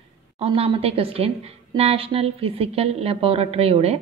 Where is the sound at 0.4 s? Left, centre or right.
Right.